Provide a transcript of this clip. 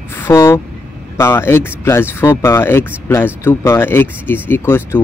4 power x plus 4 power x plus 2 power x is equals to.